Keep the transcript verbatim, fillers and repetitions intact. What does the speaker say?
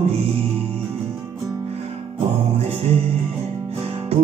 On est fait.